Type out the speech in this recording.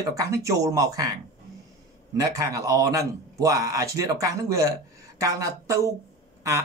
ឱកាសហ្នឹងចូលមកខាងណា ខាងល្អហ្នឹង ព្រោះអាឆ្លៀតឱកាសហ្នឹងវាកាលណាទៅអា